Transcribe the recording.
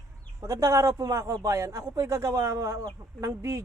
Magandang araw po mga kababayan. Ako po'y gagawa ng video.